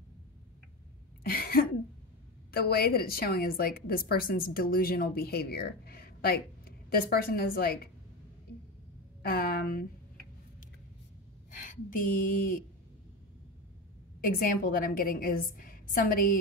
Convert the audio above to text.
The way that it's showing is like this person's delusional behavior. Like this person is like, the example that I'm getting is somebody